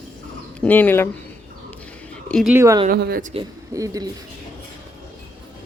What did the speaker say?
নিয়ে নিলাম। ইডলি বানানো হবে আজকে, ইডলি।